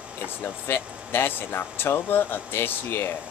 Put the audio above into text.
That's in October of this year.